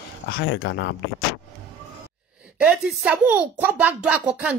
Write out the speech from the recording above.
Aha yɛ Ghana Update. Eti sɛ mo kɔ back door akɔka.